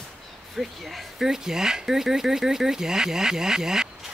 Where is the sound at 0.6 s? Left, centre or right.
Centre.